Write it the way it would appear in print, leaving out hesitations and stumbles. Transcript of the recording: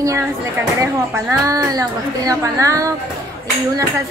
De cangrejo apanado, langostino apanado y una salsa.